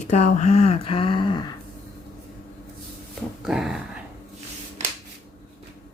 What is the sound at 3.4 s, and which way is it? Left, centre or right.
Speech, centre.